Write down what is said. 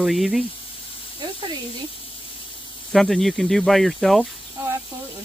Really easy? It was pretty easy. Something you can do by yourself? Oh, absolutely.